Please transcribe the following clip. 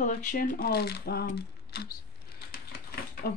Collection of